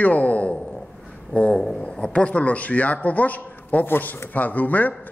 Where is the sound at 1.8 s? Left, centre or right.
Left.